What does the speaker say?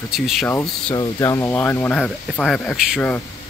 For two shelves, so down the line when if I have extra